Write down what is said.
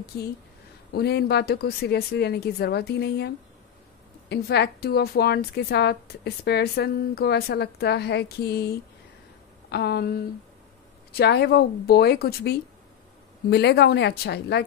कि उन्हें इन बातों को सीरियसली लेने की ज़रूरत ही नहीं है। In fact two of wands के साथ इस पर्सन को ऐसा लगता है कि चाहे वो बोए कुछ भी, मिलेगा उन्हें अच्छा ही। लाइक।